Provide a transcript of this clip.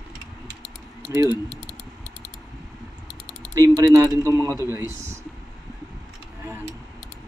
Ayun. Claim pa rin natin itong mga to, guys. Ayan.